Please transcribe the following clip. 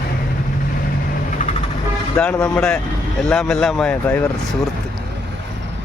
ഇതാണ് നമ്മുടെ എല്ലാം എല്ലാമായ ഡ്രൈവർ സുഹൃത്ത്.